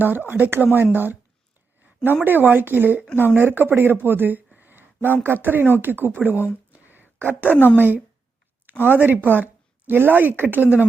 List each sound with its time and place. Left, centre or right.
0.0 s speech: right
2.2 s speech: right
6.7 s a sound: right
7.4 s speech: left
7.8 s speech: right